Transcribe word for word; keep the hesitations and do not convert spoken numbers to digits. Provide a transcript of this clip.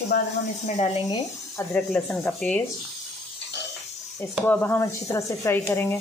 उसके बाद हम इसमें डालेंगे अदरक लहसुन का पेस्ट। इसको अब हम अच्छी तरह से फ्राई करेंगे।